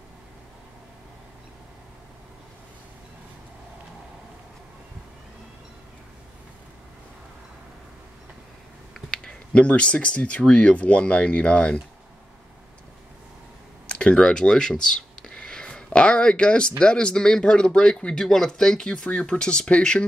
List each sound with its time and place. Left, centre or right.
9.1 s speech: centre
13.8 s a sound: centre
16.8 s speech: centre